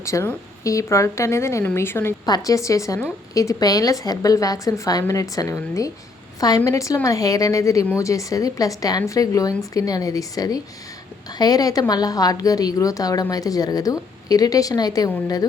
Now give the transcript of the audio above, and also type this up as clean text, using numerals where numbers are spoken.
వచ్చాను. ఈ ప్రోడక్ట్ అనేది నేను మీషో నుంచి పర్చేస్ చేశాను. ఇది painless herbal vaccine 5 minutes అని ఉంది. 5 మినిట్స్లో మన హెయిర్ అనేది రిమూవ్ చేస్తుంది. Plus tan free glowing skin అనేది ఇస్తుంది. హెయిర్ అయితే మళ్ళీ హార్డ్గా రీగ్రోత్ అవ్వడం అయితే జరగదు. ఇరిటేషన్ అయితే ఉండదు.